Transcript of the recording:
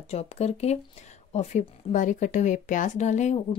Chop करके, और फिर बारीक कटे हुए प्याज डालें।